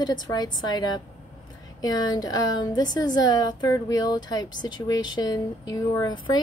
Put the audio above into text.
It's right side up. And this is a third wheel type situation. You are afraid.